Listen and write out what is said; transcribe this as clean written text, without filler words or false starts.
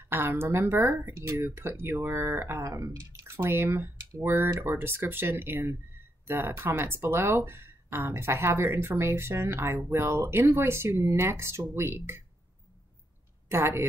Remember, you put your claim word or description in the comments below. If I have your information, I will invoice you next week. That